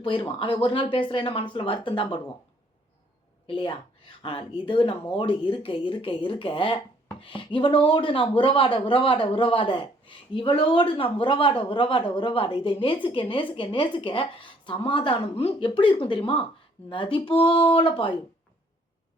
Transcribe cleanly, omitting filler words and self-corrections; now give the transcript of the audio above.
போயிடுவான். அவன் ஒரு நாள் பேசுகிறேன்னா மனசில் வருத்தம் தான் படுவோம் இல்லையா? ஆனால் இது நம்மோடு இருக்க இருக்க இருக்க, இவனோடு நாம் உறவாட உறவாட உறவாட, இவளோடு நாம் உறவாட உறவாட உறவாட, இதை நேசிக்க நேசிக்க நேசிக்க சமாதானம் எப்படி இருக்கும் தெரியுமா? நதி போல பாயும்.